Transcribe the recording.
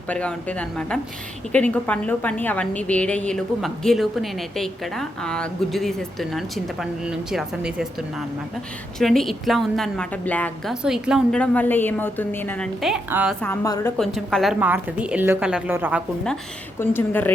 సూపర్గా ఉంటుంది అనమాట. ఇక్కడ ఇంకో పనిలో పని అవన్నీ వేడయ్యేలోపు మగ్గేలోపు నేనైతే ఇక్కడ గుజ్జు తీసేస్తున్నాను, చింతపండుల నుంచి రసం తీసేస్తున్నాను అనమాట. చూడండి ఇట్లా ఉందన్నమాట బ్లాక్గా. సో ఇట్లా ఉండడం వల్ల ఏమవుతుంది అని అంటే సాంబార్ కూడా కొంచెం కలర్ మారుతుంది, ఎల్లో కలర్లో రాకుండా కొంచెం ఇంకా.